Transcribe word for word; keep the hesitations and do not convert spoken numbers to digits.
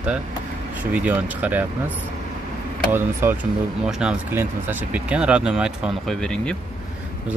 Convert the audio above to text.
Shu videoni chiqaryapmiz. Hozir misol uchun bu mashinamiz klientimiz tashlab ketgan, родной magnitofonni qo'yib bering deb. Biz.